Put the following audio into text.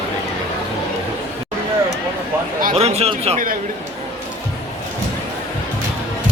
ஒரு நிமிஷம், ஒரு நிமிஷம்.